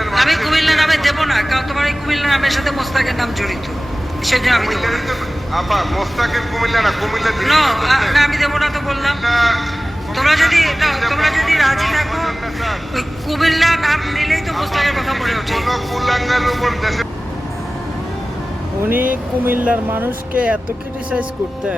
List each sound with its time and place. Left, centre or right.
0.0 s a sound: centre
4.3 s a man's voice: centre
19.5 s speech: right